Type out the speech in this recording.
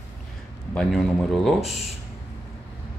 Baño número 2.